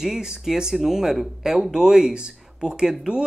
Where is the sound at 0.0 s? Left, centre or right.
Centre.